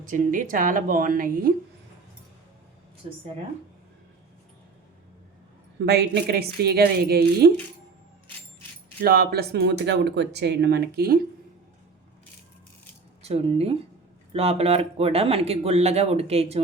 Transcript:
వచ్చింది, చాలా బాగున్నాయి. చూసారా, బయటని క్రిస్పీగా వేగాయి, లోపల స్మూత్గా ఉడికొచ్చేయండి మనకి. చూడండి, లోపల వరకు కూడా మనకి గుల్లగా ఉడికాయి.